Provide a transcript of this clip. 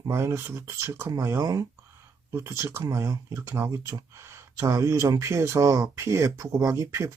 마이너스 루트 7,0 루트 7,0 이렇게 나오겠죠. 자, 위의 점 P에서 PF 곱하기 PF.